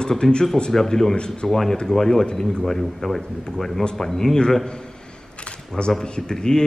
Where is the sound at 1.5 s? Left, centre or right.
Centre.